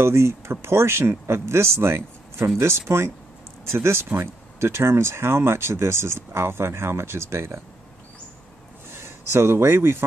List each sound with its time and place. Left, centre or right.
0.0 s speech: right
8.9 s speech: right